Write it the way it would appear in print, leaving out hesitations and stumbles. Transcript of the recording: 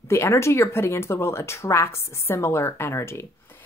The energy you're putting into the world attracts similar energy.